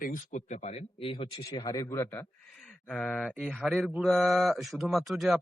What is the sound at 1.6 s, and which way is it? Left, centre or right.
Speech, left.